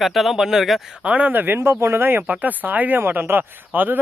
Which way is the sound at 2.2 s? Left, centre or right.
Right.